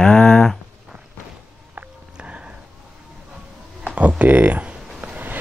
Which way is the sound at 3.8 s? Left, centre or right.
Right.